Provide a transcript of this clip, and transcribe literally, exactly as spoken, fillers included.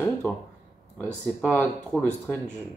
Sérieux, toi? Euh, C'est pas trop le Strange.